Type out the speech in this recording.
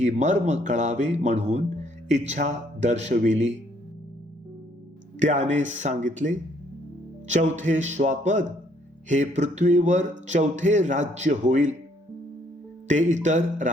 मर्म कळावे म्हणून इच्छा दर्शविली. त्याने सांगितले, चौथे श्वापद हे पृथ्वीवर चौथे राज्य होईल. ते इतर.